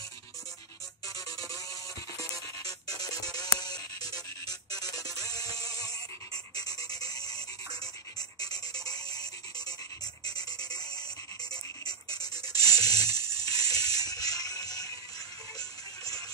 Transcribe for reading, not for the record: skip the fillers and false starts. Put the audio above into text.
(no speech)